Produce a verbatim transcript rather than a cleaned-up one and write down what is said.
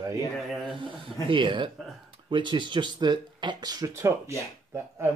Yeah, yeah. Here, which is just the extra touch Yeah. that.